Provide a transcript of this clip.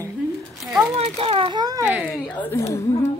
Oh my God, hi.